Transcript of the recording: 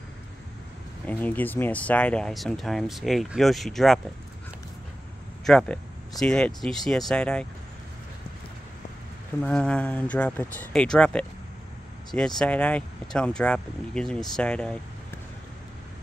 And he gives me a side eye sometimes. Hey, Yoshi, drop it. Drop it. See that? Do you see that side eye? Come on, drop it. Hey, drop it. See that side eye? I tell him drop it, and he gives me a side eye.